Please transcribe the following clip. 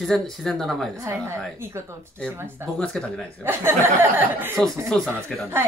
自然な名前ですから、はい、いいことをお聞きしました。僕がつけたんじゃないですよ。孫さんがつけたんです。